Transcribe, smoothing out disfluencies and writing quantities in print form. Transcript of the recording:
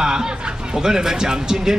我跟你们讲，今天。